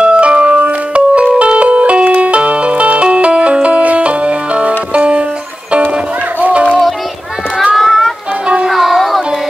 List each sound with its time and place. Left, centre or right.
0.0 s music: right
6.4 s music: right
7.7 s music: centre